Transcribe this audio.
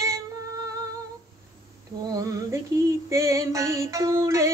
が飛んできてみとれ。